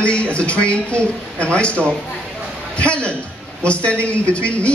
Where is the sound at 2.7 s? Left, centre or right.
Left.